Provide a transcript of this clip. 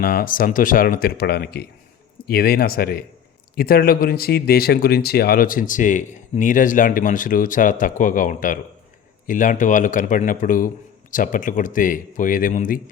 సంతోషాలను తెలపడానికి ఏదైనా సరే ఇతరుల గురించి, దేశం గురించి ఆలోచించే నీరజ్ లాంటి మనుషులు చాలా తక్కువగా ఉంటారు. ఇలాంటి వాళ్ళు కనపడినప్పుడు చప్పట్లు కొడితే పోయేదేముంది?